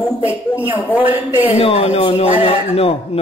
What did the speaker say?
Un pequeño golpe. No, no, no, no, no.